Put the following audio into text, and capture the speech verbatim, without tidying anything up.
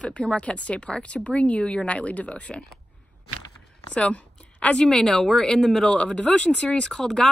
At Pere Marquette State Park to bring you your nightly devotion. So, as you may know, we're in the middle of a devotion series called God.